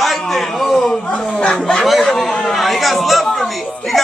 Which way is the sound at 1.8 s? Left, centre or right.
Centre.